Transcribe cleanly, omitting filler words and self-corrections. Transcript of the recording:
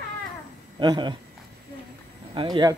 Ya.